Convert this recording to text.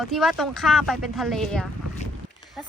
ที่ว่าตรงข้ามไปเป็นทะเลอะค่ะ